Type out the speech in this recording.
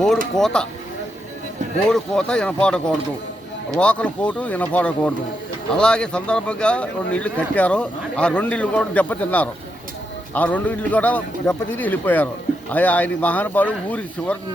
కోడి కోత వినపడకూడదు, రోకల పోటు వినపడకూడదు. అలాగే సందర్భంగా రెండు ఇళ్ళు కట్టారు. ఆ రెండు ఇళ్ళు కూడా దెబ్బతిన్నారు. ఆ రెండు ఇళ్ళు కూడా దెబ్బతిని వెళ్ళిపోయారు. ఆయన మహానుభావుడు ఊరికి చివరి.